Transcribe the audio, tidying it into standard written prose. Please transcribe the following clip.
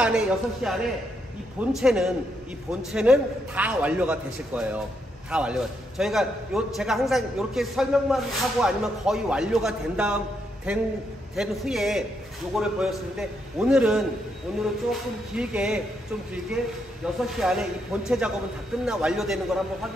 안에, 6시 안에 이 본체는 다 완료가 되실 거예요. 다 완료. 제가 항상 이렇게 설명만 하고 아니면 거의 완료가 된 후에 요거를 보였을 때 오늘은 조금 길게, 좀 길게 6시 안에 이 본체 작업은 다 끝나 완료되는 걸 한번 확인.